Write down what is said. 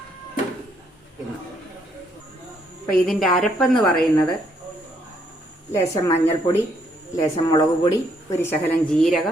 അപ്പോൾ ഇതിന്റെ അരപ്പെന്ന് പറയുന്നത് ലേശം മഞ്ഞൾപ്പൊടി, ലേശം മുളക് പൊടി, ഒരു ശകലം ജീരകം.